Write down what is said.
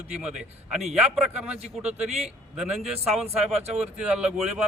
मध्ये आणि या प्रकरणाची कुठंतरी धनंजय सावंत साहेबाच्या वरती झालेला गोळीबार.